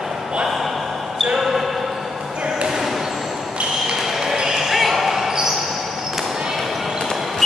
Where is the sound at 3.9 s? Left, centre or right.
Centre.